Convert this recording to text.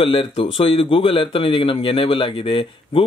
Earth. So ಇದು Google earth ಇದೀಗ ನಮ್ಗೆ ಎನೇಬಲ್ ಆಗಿದೆ.